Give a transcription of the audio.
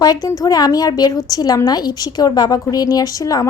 কয়েকদিন ধরে আমি আর বের হচ্ছিলাম না, ইপসিকে ওর বাবা ঘুরিয়ে নিয়ে আসছিল। আমার।